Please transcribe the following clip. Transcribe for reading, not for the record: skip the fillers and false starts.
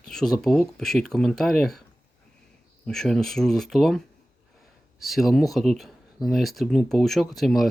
Що за павук, пишіть в коментарях. Ну, щойно сижу за столом. Сіла муха, тут на неї стрибнув павучок, оцей малесенький.